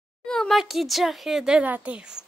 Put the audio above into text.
El maquillaje de la Tefu.